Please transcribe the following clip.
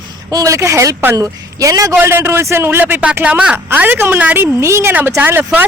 உங்களுக்கு ஹெல்ப் பண்ணும். என்ன கோல்டன் ரூல்ஸ்ன்னு உள்ள போய் பார்க்கலாமா? அதுக்கு முன்னாடி நீங்க நம்ம சேனலை ஃபர்ஸ்ட்